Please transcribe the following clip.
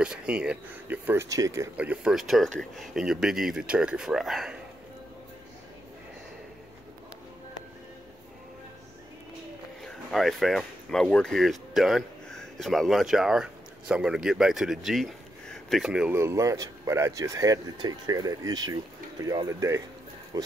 Hen, your first chicken, or your first turkey in your Big Easy Turkey Fryer. All right, fam, my work here is done. It's my lunch hour, so I'm gonna get back to the Jeep, fix me a little lunch, but I just had to take care of that issue for y'all today. We'll